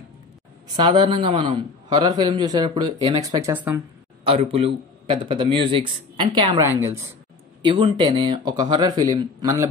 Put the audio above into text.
సాధారణంగా మనం horror film చూసేటప్పుడు ఏం ఎక్స్పెక్ట్ చేస్తాం? అరుపులు, పెద్ద పెద్ద musics and camera angles. ఇవి ఉంటేనే ఒక హర్రర్ ఫిలిం మనల్ని.